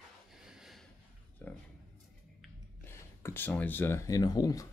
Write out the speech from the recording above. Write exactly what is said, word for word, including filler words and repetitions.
So, good size uh, inner hall.